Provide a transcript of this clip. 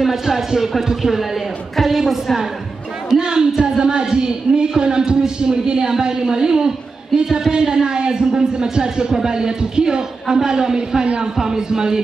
Machache kwa tukio la leo. Karibu sana. Na mtazamaji, niko na mtumishi mwingine ambaye ni mwalimu. Nitapenda naye azungumze machache kwa habari ya tukio ambalo amelifanya Mfalme Zumaridi.